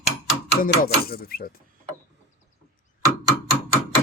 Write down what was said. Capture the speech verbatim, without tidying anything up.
Ten rower, żeby wszedł.